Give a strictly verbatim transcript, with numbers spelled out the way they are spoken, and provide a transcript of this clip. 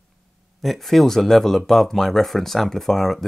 It feels a level above my reference amplifier at this.